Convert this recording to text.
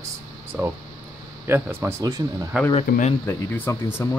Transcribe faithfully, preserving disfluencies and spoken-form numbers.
So yeah, that's my solution, and I highly recommend that you do something similar.